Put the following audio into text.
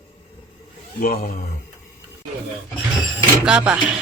와. 까봐.